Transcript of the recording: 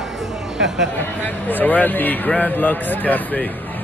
So we're at the Grand Lux Cafe.